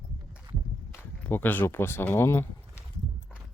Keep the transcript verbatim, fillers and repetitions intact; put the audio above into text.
Покажу по салону.